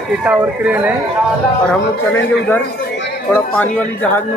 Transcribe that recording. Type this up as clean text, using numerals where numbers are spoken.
ये tower crane है और हम लोग चलेंगे उधर थोड़ा पानी वाली जहाज में।